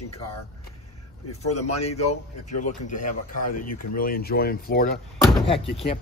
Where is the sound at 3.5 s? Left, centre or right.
Left.